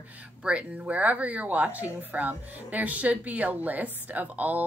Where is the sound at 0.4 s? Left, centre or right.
Right.